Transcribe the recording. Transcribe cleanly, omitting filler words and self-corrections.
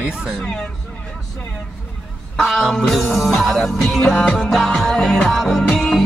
Listen. I'm blue.